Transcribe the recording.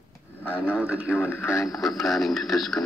I know that you and Frank were planning to disconnect.